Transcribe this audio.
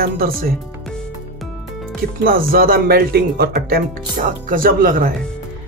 अंदर से, कितना ज्यादा मेल्टिंग और अटेम्प्ट, क्या गजब लग रहा है।